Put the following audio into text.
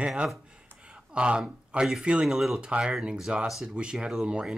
Have? Are you feeling a little tired and exhausted? Wish you had a little more energy?